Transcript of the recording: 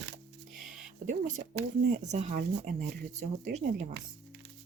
Подивимося, овни, загальну енергію цього тижня для вас.